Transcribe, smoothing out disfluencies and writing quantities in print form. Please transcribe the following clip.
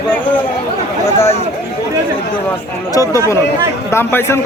14-15। দাম পাইছেন?